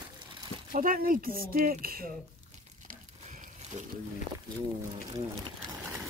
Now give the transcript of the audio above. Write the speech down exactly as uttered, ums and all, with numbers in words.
I don't need the stick.